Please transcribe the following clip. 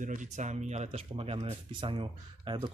Rodzicami, ale też pomagamy w pisaniu.